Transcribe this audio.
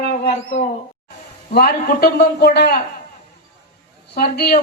గారితో వారి కుటుంబం కూడా స్వర్గీయ.